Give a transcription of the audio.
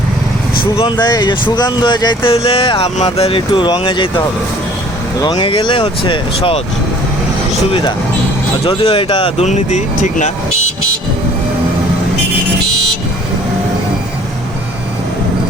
সুগন্ধায়, এই যে সুগন্ধায় যাইতে হলে আপনাদের একটু রঙে যেতে হবে। রঙে গেলে হচ্ছে সহজ সুবিধা, যদিও এটা দুর্নীতি ঠিক না।